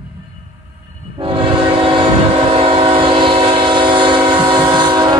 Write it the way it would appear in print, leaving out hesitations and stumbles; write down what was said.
(no speech)